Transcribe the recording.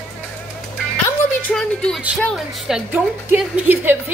I'm gonna be trying to do a challenge that don't give me the